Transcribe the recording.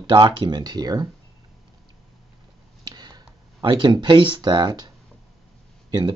Document here. I can paste that in the